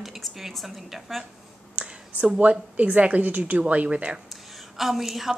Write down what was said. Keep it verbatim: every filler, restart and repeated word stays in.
To experience something different. So what exactly did you do while you were there? Um, we helped.